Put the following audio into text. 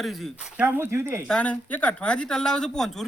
છે. શા હું થયું તે? તાણે એક અઠવાડિયાથી ટલ્લાવે છે 500.